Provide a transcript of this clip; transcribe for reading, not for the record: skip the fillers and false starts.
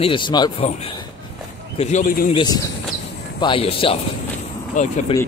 Need a smartphone, because you'll be doing this by yourself. Well, except for the